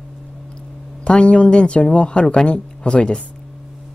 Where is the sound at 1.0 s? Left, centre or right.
Left.